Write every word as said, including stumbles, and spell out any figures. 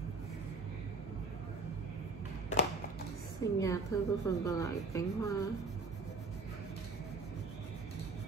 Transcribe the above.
Xanh nhạt hơn cái phần còn lại cánh hoa.